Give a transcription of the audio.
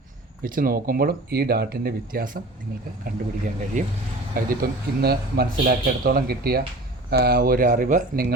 വെച്ച് നോക്കുമ്പോഴും ഈ ഡാട്ടിന്റെ വ്യത്യാസം നിങ്ങൾക്ക് കണ്ടുപിടിക്കാൻ കഴിയും. ഇതിപ്പം ഇന്ന് മനസ്സിലാക്കിയിടത്തോളം കിട്ടിയ ഒരറിവ് നിങ്ങൾ.